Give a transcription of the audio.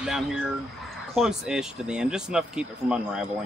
Down here, close-ish to the end, just enough to keep it from unraveling.